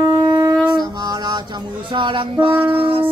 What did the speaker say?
समाला च मूषालं।